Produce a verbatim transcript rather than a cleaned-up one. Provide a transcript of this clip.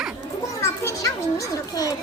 구공라 팬이랑 윈윈 이렇게.